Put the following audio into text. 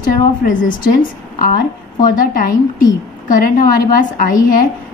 Of resistance R for the time t। Current हमारे पास I है।